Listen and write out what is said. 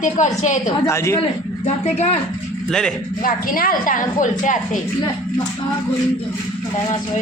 તે કરશે એ તો. હાજી. જાતે કર. લઈ લે. બાકી ના હાલ તાણે ખોલશે હાથે. લે બાપા, ખોલી દો. તારા.